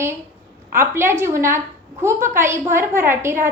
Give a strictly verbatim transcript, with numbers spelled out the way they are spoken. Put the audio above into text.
आपल्या जीवनात खूप काही भरभराटी राहते.